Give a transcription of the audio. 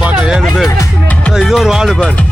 பார்க்க 7 பேர். இது ஒரு வாள் பாரு.